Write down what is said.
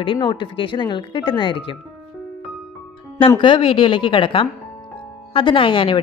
Notification നിങ്ങൾക്ക് കിട്ടുന്നതായിരിക്കും. നമുക്ക് വീഡിയോയിലേക്ക് കടക്കാം. അതിനായി ഞാനിവിടെ